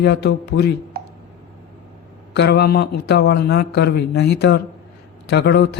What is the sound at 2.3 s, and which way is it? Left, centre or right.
Speech, left.